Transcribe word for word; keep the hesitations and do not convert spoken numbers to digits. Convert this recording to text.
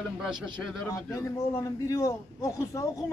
Başka şeyleri mi diyor? Benim oğlanın biri o. Okusa okuma.